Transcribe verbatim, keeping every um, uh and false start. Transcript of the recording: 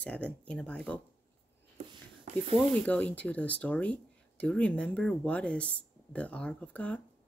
Seven in the Bible. Before we go into the story, do you remember what is the Ark of God?